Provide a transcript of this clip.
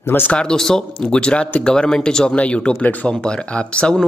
નમસ્કાર દોસ્તો, Gujarat government જોબના YouTube platform પર આપ સૌનું.